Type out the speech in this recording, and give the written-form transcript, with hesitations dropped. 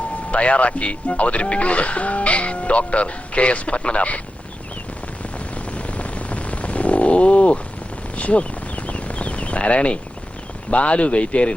തയ്യാറാക്കി അവതരിപ്പിക്കുന്നത് doctor KS Padmanabhan. ഓ ശ്ശോ. നാരായണി, ബാലു വെയിറ്റ്.